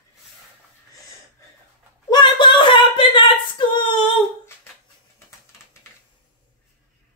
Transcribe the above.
What will happen at school?